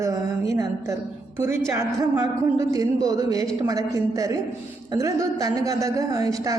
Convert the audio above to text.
ಏನಂತಾರೆ, ಪುರಿ ಚಾಟ್ ಮಾಡಿಕೊಂಡು ತಿನ್ಬೋದು, ವೇಸ್ಟ್ ಮಾಡೋಕ್ಕಿಂತ ರೀ. ಅಂದರೆ ಅದು ತಣ್ಣಗಾದಾಗ ಇಷ್ಟ.